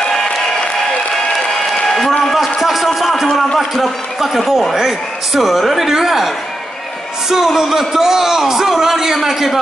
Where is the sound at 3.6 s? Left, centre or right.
Centre.